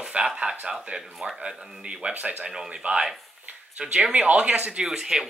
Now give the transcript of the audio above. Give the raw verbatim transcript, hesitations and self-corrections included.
Fat packs out there in the, mar- on the websites I normally buy. So Jeremy, all he has to do is hit